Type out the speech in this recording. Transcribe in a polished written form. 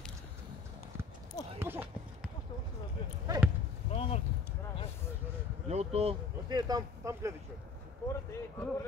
Жълто. Мартине, там гледай, човек.